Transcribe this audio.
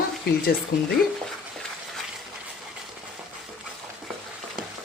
పీల్చేసుకుంది.